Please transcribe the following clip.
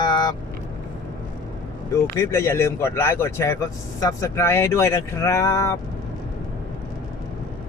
บ ดูคลิปแล้วอย่าลืมกดไลค์กดแชร์กด Subscribe ให้ด้วยนะครับ